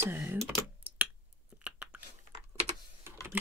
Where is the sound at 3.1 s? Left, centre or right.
Right.